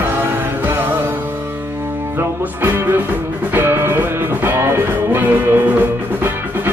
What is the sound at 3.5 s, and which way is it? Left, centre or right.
Music, right.